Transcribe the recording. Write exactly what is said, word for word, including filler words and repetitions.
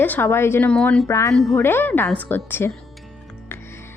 সবাই ওই জন্য মন প্রাণ ভরে ডান্স করছে।